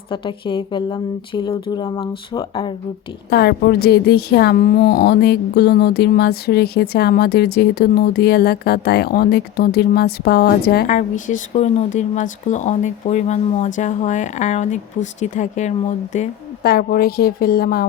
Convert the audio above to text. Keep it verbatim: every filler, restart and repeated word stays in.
নাস্তাটা খেয়ে ফেললাম, ছিল জুড়া মাংস আর রুটি। তারপর যে দেখি আম্মু অনেকগুলো নদীর মাছ রেখেছে। আমাদের যেহেতু নদী এলাকা, তাই অনেক নদীর মাছ পাওয়া যায়। আর বিশেষ করে নদীর মাছগুলো অনেক পরিমাণ মজা হয় আর অনেক পুষ্টি থাকে এর মধ্যে। তারপরে খেয়ে ফেললাম।